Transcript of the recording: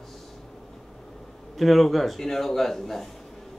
Τι νερό βγάζει. Τι νερό βγάζει, ναι.